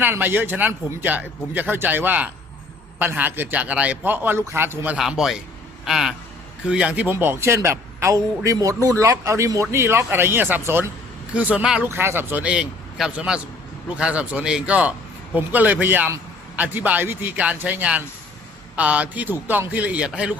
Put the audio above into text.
นั่นมาเยอะฉะนั้นผมจะเข้าใจว่า ปัญหาเกิดจากอะไร เพราะว่าลูกค้าโทรมาถามบ่อย คืออย่างที่ผมบอกเช่นแบบเอารีโมทนู่นล็อกเอารีโมทนี่ล็อกอะไรเงี้ยสับสน คือส่วนมากลูกค้าสับสนเองครับส่วนมากลูกค้าสับสนเองก็ผมก็เลยพยายามอธิบายวิธีการใช้งาน ที่ถูกต้องที่ละเอียดให้ลูก